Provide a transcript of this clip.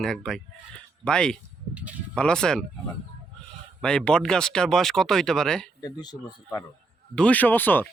এক ভাই, ভাই ভালো আছেন? ভাই, বট গাছটার বয়স কত হইতে পারে? এটা 200 বছর পারো। 200 বছর?